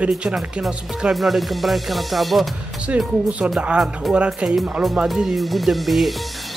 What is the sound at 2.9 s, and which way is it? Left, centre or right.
Speech, right.